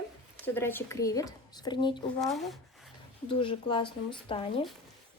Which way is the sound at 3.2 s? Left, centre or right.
Centre.